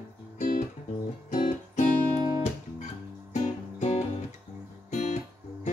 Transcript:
(no speech)